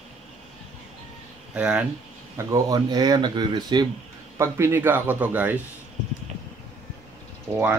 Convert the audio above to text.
Ayan. Nag-on air, nagre-receive. Pag piniga ako to guys, 1,